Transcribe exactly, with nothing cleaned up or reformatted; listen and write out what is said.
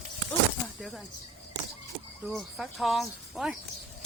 อุ๊ยเดี๋ยวก่อน ดูฟักทอง โอ้ย